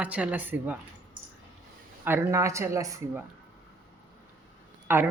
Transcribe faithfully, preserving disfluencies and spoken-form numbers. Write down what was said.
Arunachal Shiva, Arunachal Shiva. Aruna.